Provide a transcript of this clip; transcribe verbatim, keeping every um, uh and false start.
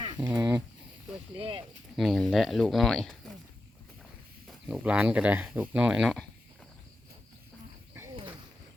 อืม ตัวแล้ว นี่แหละลูกน้อย ลูกหลานก็ได้ ลูกน้อยเนาะ